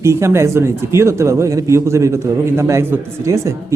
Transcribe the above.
পিকে আমরা এক্স ধরে নিচ্ছি, পিও ধরতে পারবো, এখানে পিও খুঁজে বের করতে পারবো, কিন্তু আমরা এক্স ধরতেছি, ঠিক আছে?